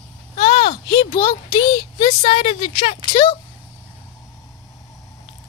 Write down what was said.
Oh, he broke this side of the track too?